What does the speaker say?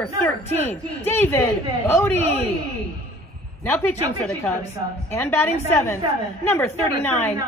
13, David Bodie. Now pitching for the Cubs and batting seventh, number 39,